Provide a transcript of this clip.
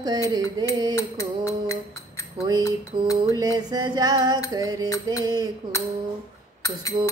कर देखो, कोई फूल सजा कर देखो, खुशबू।